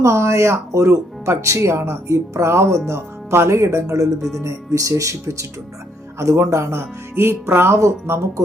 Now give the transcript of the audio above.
ഒരു പക്ഷിയാണ് ഈ പ്രാവെന്ന് പലയിടങ്ങളിലും ഇതിനെ വിശേഷിപ്പിച്ചിട്ടുണ്ട്. അതുകൊണ്ടാണ് ഈ പ്രാവ് നമുക്ക്.